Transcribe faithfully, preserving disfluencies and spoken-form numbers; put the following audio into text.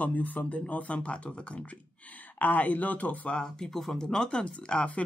Coming from the northern part of the country. Uh, a lot of uh, people from the northern uh,